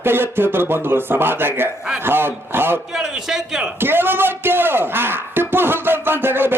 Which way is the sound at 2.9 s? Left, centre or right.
Centre.